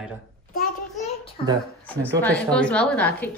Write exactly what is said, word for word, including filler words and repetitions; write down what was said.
Dad, No, don't touch It goes well with our kitchen.